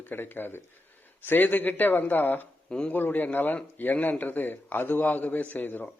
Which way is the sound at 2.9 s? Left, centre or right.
Left.